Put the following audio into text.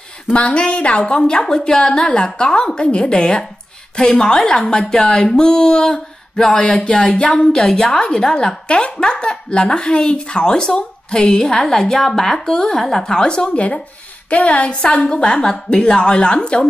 Mà ngay đầu con dốc ở trên đó là có một cái nghĩa địa. Thì mỗi lần mà trời mưa rồi trời giông trời gió gì đó là cát đất á, là nó hay thổi xuống. Thì hả là do bả cứ hả là thổi xuống vậy đó. Cái sân của bả mà bị lòi lõm chỗ.